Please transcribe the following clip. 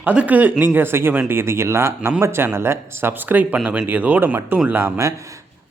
அதுக்கு நீங்கள் செய்ய வேண்டியது எல்லாம் நம்ம சேனலை சப்ஸ்கிரைப் பண்ண வேண்டியதோடு மட்டும் இல்லாமல்